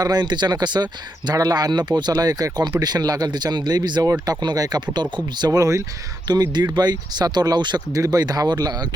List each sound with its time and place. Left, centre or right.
0.0 s speech: right
6.2 s speech: right
7.9 s speech: right